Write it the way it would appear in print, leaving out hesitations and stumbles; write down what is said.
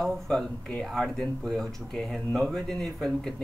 Film के 8 दिन पूरे हो चुके हैं। 9वें दिन ये फिल्म कितनी